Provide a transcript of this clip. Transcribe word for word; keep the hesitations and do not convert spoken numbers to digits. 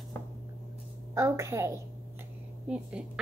Okay.